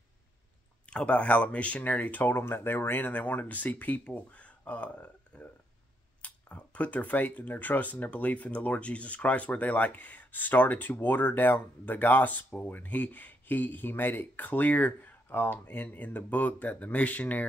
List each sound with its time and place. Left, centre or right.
0.8 s speech: left
2.3 s speech: left
3.1 s speech: left